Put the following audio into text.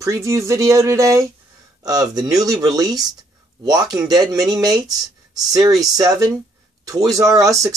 preview video today of the newly released Walking Dead Minimates Series 7 Toys R Us